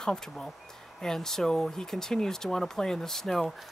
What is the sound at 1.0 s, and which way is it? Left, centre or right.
Speech, centre.